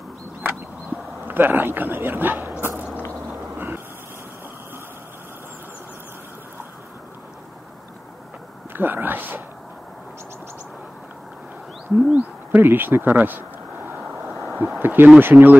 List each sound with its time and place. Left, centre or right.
0.4 s a sound: right
3.5 s vehicle: right
8.7 s speech: right
12.1 s owl: right
14.3 s a sound: right
14.8 s speech: right